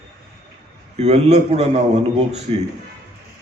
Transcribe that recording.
ಇವೆಲ್ಲ ಕೂಡ ನಾವು ಅನುಭವಿಸಿ.